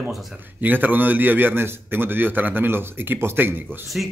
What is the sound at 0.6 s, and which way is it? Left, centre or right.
A man's voice, right.